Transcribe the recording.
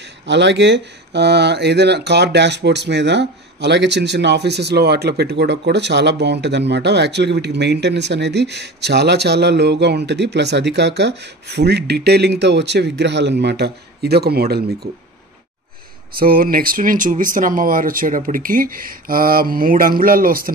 అలాగే ఏదైనా car dash boards మీద, అలాగే చిన్న చిన్న ఆఫీసెస్లో వాటిలో పెట్టుకోవడం కూడా చాలా బాగుంటుంది అనమాట. యాక్చువల్గా వీటికి మెయింటెనెన్స్ అనేది చాలా చాలా లోగా ఉంటుంది. ప్లస్ అది కాక ఫుల్ డీటెయిలింగ్తో వచ్చే విగ్రహాలు అనమాట. ఇదొక మోడల్ మీకు. సో నెక్స్ట్ నేను చూపిస్తున్న అమ్మవారు వచ్చేటప్పటికి 3 అంగుళాల్లో వస్తున్న.